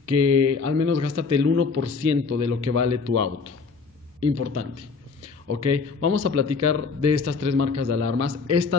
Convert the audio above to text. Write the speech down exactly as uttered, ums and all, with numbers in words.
Que al menos gástate el uno por ciento de lo que vale tu auto. Importante. Ok, vamos a platicar de estas tres marcas de alarmas. Esta